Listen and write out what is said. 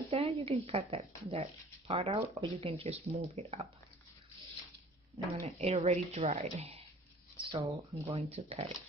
Then you can cut that part out, or you can just move it up. It already dried, so I'm going to cut it.